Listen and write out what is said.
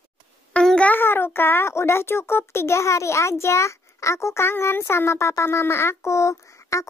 Enggak Haruka, udah cukup 3 hari aja. Aku kangen sama papa mama aku. Aku